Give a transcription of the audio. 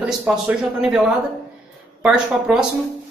Passou e já está nivelada. Parte para a próxima.